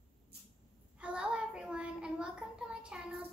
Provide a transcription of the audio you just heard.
Hello everyone and welcome to my channel.